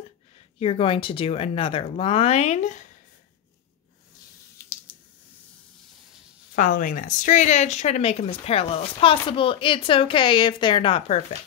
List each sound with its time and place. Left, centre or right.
0.6 s speech: left
4.6 s a sound: centre
6.5 s speech: left